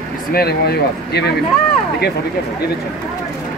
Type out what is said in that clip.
You smell it while you are. Give him. Be careful, be careful. Give it to him.